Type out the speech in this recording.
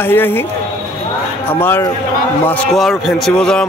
আহি আহি আমাৰ মাছখোৱা আৰু ফেঞ্চি বজাৰৰ।